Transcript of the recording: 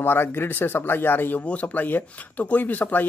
हमारा ग्रिड से सप्लाई आ रही है वो सप्लाई है। तो कोई भी सप्लाई।